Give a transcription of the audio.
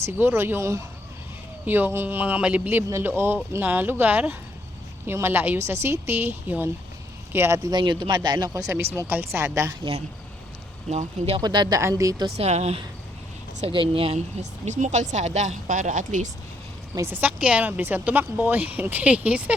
Siguro yung mga maliblib na lugar, yung malayo sa city, yon. Kaya tignan nyo, dumadaan ako sa mismong kalsada, yan. No, hindi ako dadaan dito sa ganyan. Mismo kalsada para at least may sasakyan, mabilis kang tumakbo in case.